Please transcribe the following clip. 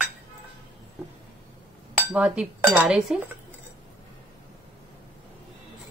बहुत ही प्यारे से।